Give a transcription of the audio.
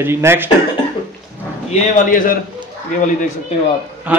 जी next ये वाली है सर, ये वाली देख सकते हो आप।